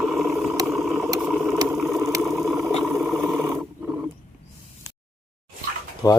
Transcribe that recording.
તો.